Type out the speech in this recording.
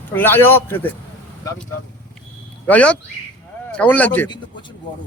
লাজবাব খেতে। রজত, কেমন লাগছে? কিন্তু প্রচুর গরম।